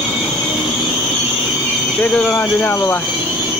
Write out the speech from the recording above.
这个刚刚就这样，拜拜。